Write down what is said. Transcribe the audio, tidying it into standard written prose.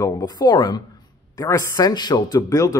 Vulnerable Forum, they're essential to build a